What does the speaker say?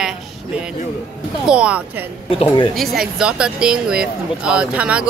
Man. 4 out of 10. 不懂哎。 This exalted thing with tamago.